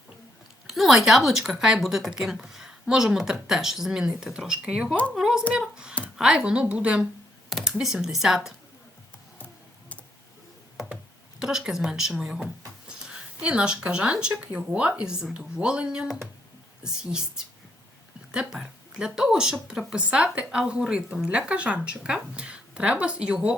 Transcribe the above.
Ну, а яблучко хай буде таким, можемо теж змінити трошки його розмір, хай воно буде 80. Трошки зменшимо його. І наш кажанчик його із задоволенням з'їсть. Тепер, для того, щоб прописати алгоритм для кажанчика, треба його.